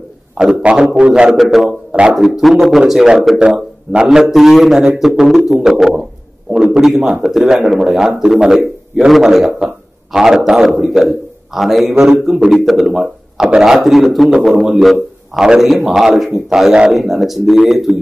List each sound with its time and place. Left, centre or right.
0.6 s a man's voice: centre
1.3 s a man's voice: centre
3.3 s a man's voice: centre